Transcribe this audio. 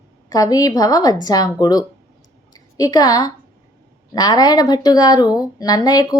కవీభవ వజ్రాంకుడు. ఇక నారాయణ భట్టు గారు నన్నయ్యకు